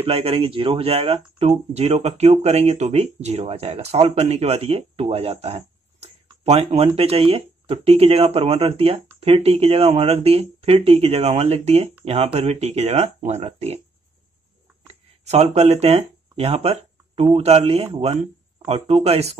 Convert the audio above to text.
Multiply करेंगे 0 हो जाएगा, 2 0 का क्यूब करेंगे तो भी 0 आ जाएगा। सॉल्व करने के बाद ये 2 आ जाता है। 0.1 पे चाहिए तो t की जगह पर 1 रख दिया, फिर t की जगह 1 रख दिए, फिर t की जगह 1 लिख दिए, यहाँ पर भी t की जगह 1 रख दिए। सॉल्व कर लेते हैं। यहाँ पर 2 उतार लिए, 1 और 2 का।